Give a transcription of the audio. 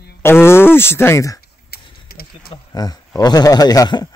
어우, 씨, 다행이다. 맛있겠다. 어, 야.